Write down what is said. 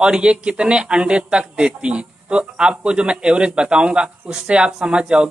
और ये कितने अंडे तक देती हैं। तो आपको जो मैं एवरेज बताऊंगा उससे आप समझ जाओगे।